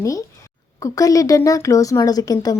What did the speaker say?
Cooker ಲಿಡ್ಡನ್ನು close ಮಾಡೋದಕ್ಕಿಂತ.